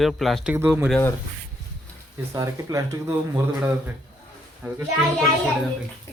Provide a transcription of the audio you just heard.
ಪ್ಲಾಸ್ಟಿಕ್ದು ಮುರಿಯದ ರೀ. ಈ ಸಾರಕಿ ಪ್ಲಾಸ್ಟಿಕ್ದು ಮುರಿದು ಬಿಡದ್ರಿ. ಅದಕ್ಕೆ ಸ್ಟೀಲ್ ಕೊಡಿಸ್ಕೊಟ್ಟಿದ್ದೇನೆ ರೀ.